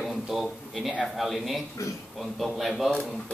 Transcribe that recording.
Untuk ini FL ini untuk label.